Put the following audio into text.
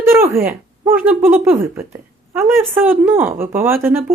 Недороге, можна було б і випити, але все одно випивати не буду.